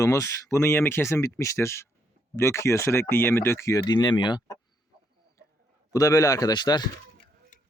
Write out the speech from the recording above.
Bunun yemi kesin bitmiştir. Döküyor, sürekli yemi döküyor, dinlemiyor. Bu da böyle arkadaşlar.